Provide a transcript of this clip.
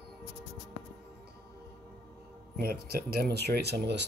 I'm going to demonstrate some of the